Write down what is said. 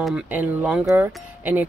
and longer, and it